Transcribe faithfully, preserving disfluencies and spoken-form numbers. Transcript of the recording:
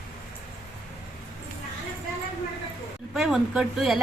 ರೂಪಾಯಿ ಒಂದು ಕಟ್ಟು ಎಲ್ಲ.